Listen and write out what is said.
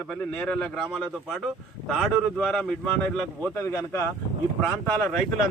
నేరెళ్ల గ్రామాలతో పాటు తాడూరు ద్వారా మిడ్మానేరులకు పోతుంది కనుక ఈ ప్రాంతాల రైతుల.